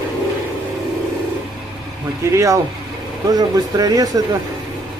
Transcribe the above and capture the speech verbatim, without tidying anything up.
Материал тоже быстрорез это.